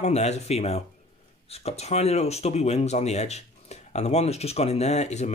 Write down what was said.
One there is a female. It's got tiny little stubby wings on the edge, and the one that's just gone in there is a